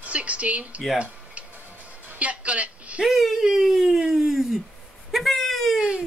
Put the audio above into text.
16. Yeah. Yep, got it. Yee! Yippee!